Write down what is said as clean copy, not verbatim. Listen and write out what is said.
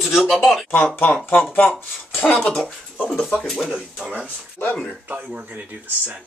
To do my body. Pump, pump, pump, pump, pump. Open the fucking window, you dumbass. Lavender. Thought you weren't going to do the scent.